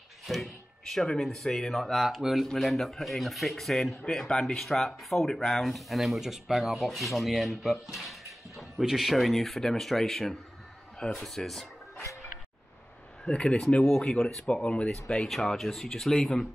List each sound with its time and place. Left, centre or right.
0.3 s a sound: centre
1.0 s speech: centre
13.3 s speech: centre
13.8 s speech: centre
14.5 s speech: left
15.2 s speech: centre